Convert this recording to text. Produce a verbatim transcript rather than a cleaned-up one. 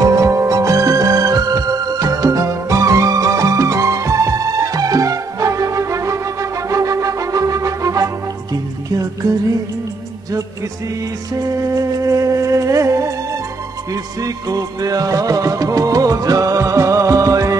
दिल क्या करे जब किसी से किसी को प्यार हो जाए।